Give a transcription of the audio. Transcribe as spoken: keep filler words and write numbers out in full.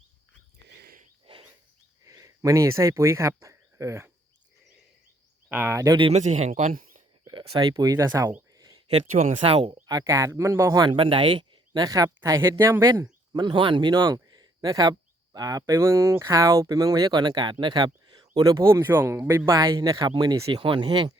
มื้อนี้ใส่ปุ๋ยครับ เออ อ่า เดี๋ยวดินมันสิแห้งก่อน ใส่ปุ๋ยแต่เช้าเฮ็ดช่วงเช้า อากาศมันบ่ฮ้อนปานใดนะครับถ้าเฮ็ดยามเว็นมันฮ้อนพี่น้องนะครับ อ่า ไปเมืองข่าวไปเมืองพยากรณ์อากาศนะครับ อุณหภูมิช่วงบ่ายๆนะครับมื้อนี้สิฮ้อนแฮง